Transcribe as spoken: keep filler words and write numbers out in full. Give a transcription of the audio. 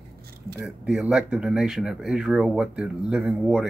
The, the elect of the nation of Israel, what the living water.